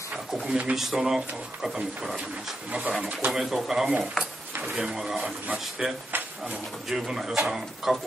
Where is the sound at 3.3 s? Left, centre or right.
Centre.